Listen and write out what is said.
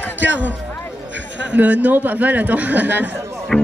Cœur. Mais non, pas Val, attends.